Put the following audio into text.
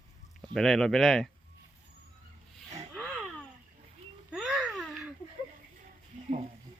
ไปเลยลดไปเลย